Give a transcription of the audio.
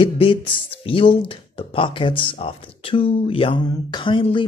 Tidbits filled the pockets of the two young kindly.